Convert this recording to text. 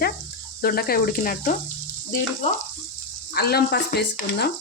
దొండకాయ ఉడికినట్టు. దీంట్లో అల్లం పసుపు వేసుకుందాం.